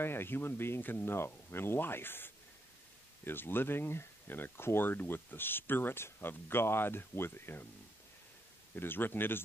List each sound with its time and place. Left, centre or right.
0.0 s speech: left
8.7 s speech: left